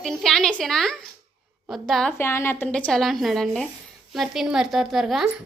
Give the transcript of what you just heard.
తిని ఫ్యాన్ వేసేనా? వద్దా? ఫ్యాన్ ఎత్తుంటే చాలా అంటున్నాడండి. మరి తిని మరి త్వర త్వరగా.